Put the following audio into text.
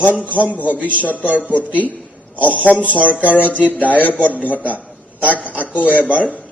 বহনক্ষম ভৱিষ্যতৰ প্ৰতি অসম চৰকাৰৰ যি দায়বদ্ধতা, তাক আকৌ এবাৰ।